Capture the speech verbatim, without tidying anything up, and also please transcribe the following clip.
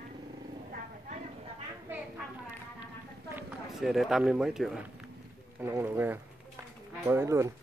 Xe để tám mươi mấy triệu à. Anh ông lộ nghe. Mới luôn.